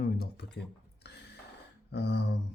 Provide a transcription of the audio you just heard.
Ну і навпаки.